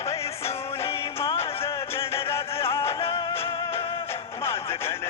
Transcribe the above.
बैसुनी माझ गणराज आलं, माझ गण.